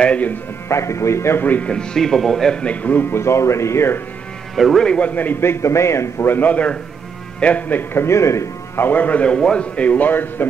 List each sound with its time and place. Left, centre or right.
0.0 s music: left
0.7 s a man's voice: left
1.4 s a man's voice: left
1.7 s a man's voice: centre
2.6 s a man's voice: left
3.1 s speech: left
4.6 s a man's voice: centre
4.8 s a man's voice: left
5.1 s a man's voice: left
5.4 s a man's voice: left
6.2 s a man's voice: left
7.6 s a man's voice: left
8.0 s a man's voice: left
8.7 s a man's voice: left